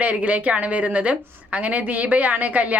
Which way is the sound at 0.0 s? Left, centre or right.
Right.